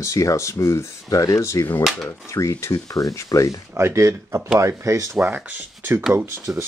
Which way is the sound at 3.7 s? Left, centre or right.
Right.